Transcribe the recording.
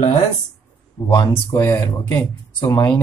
Plus 1 square. Okay, so minus.